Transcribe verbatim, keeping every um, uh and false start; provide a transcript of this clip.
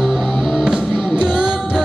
Good.